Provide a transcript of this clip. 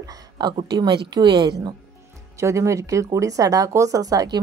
ആ കുട്ടി മരിക്കുകയായിരുന്നു. ചോദ്യം ഒരിക്കൽ കൂടി, സഡാക്കോ സസാക്കി